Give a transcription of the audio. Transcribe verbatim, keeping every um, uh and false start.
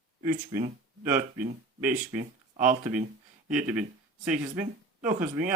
üç bin, dört bin, beş bin, altı bin, yedi bin, sekiz bin, dokuz bin.